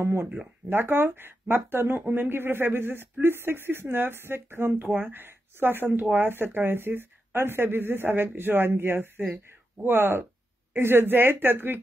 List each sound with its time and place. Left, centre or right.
0.0 s speech: right